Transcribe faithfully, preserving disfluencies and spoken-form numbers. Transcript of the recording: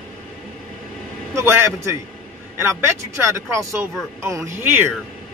Look what happened to you. And I bet you tried to cross over on here.